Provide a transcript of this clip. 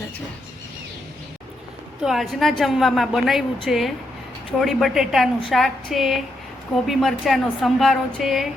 તો આજના જમવામાં બનાવ્યું છે ચોળી બટેટાનું શાક છે, કોબી મરચાંનો સંભારો છે.